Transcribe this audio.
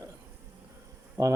On